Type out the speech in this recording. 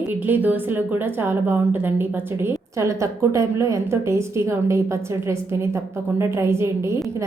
ఇడ్లీ దోశలకు కూడా చాలా బాగుంటుందండి ఈ పచ్చడి. చాలా తక్కువ టైంలో ఎంతో టేస్టీగా ఉండే ఈ పచ్చడి రెసిపీని తప్పకుండా ట్రై చేయండి. మీకు.